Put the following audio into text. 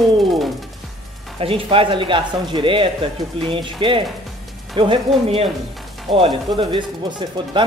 A gente faz a ligação direta que o cliente quer, eu recomendo. Olha, toda vez que você for dar